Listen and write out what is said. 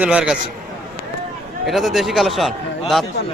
ভাইয়ের কাছে। এটা তো দেশি কালেকশন। দাঁত?